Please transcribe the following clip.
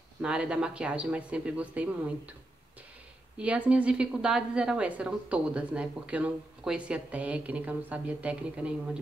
Na área da maquiagem, mas sempre gostei muito. E as minhas dificuldades eram essas, eram todas, né? Porque eu não conhecia técnica, não sabia técnica nenhuma de